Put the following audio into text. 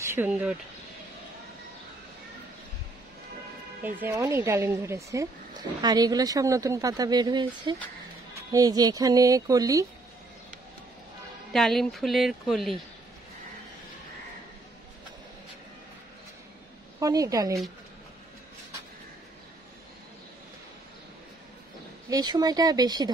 সুন্দর। এই যে অনেক ডালিম ধরেছে, আর এগুলো সব নতুন পাতা বের হয়েছে। এই যে এখানে কলি, ডালিম ফুলের কলি, অনেক ডালিম। এই সময়টা বেশি।